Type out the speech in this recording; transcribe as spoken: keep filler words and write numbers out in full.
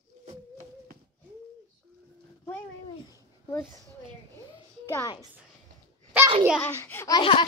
Wait, wait, wait. Let's, guys. Found ya! I